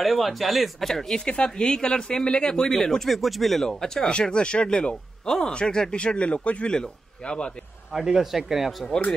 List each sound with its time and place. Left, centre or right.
0.0 s speech: centre
1.1 s speech: left
2.8 s speech: centre
3.6 s speech: centre
7.9 s speech: centre